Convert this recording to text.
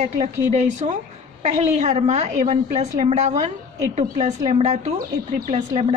લખી દઈશું. પહેલી હારમાં a one plus lambda one, a two plus lambda two, a three plus lambda.